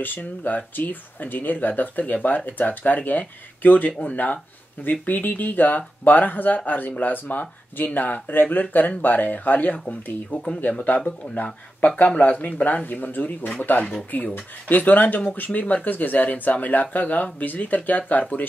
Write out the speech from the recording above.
का chief engineer का दफ्तर के बाहर एहतजाज कर गए, क्यों जे उन्ना VPDD का 12,000 आर्जी मुलाजमा जिन्ना रेगुलर करन बारे हालिया हुकूमती हुक्म के मुताबिक उन्ना पक्का मुलाजमीन बनाने की मंजूरी को मुतालबो कियो। इस दौरान जम्मू कश्मीर मरकज के ज़ेर इंतज़ाम इलाका का बिजली तरक्कियात कारपोरेशन।